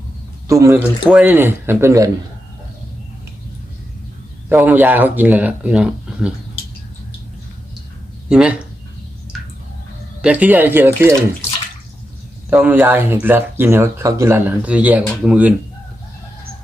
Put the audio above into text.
ตุ่มนี่เป็นป่วยนี่มันเป็นแบบนี้ แต่ว่ายาเขากินแล้วล่ะพี่น้อง นี่ไหม แบคทีเรียเชื้อแบคทีเรียนี่ แต่ว่ายาให้รัดกินให้เขากินรัดแล้วจะแยกออกจากมืออื่น